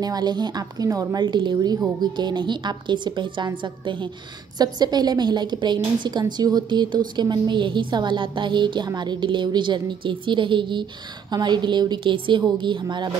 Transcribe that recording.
वाले हैं आपकी नॉर्मल डिलीवरी होगी कि नहीं, आप कैसे पहचान सकते हैं। सबसे पहले महिला की प्रेगनेंसी कंसीव होती है तो उसके मन में यही सवाल आता है कि हमारी डिलीवरी जर्नी कैसी रहेगी, हमारी डिलीवरी कैसे होगी, हमारा।